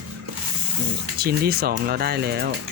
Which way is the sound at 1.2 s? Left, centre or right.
Centre.